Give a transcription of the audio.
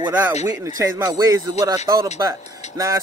Without witness, change my ways is what I thought about. Now I